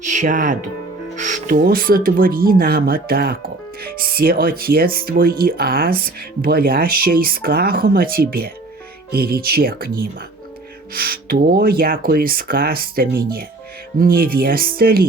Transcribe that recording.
Чадо, что сотвори нама тако? Се отец твой и аз боляща искахом о тебе. И рече к нима: Что яко искаста мене? Невеста ли?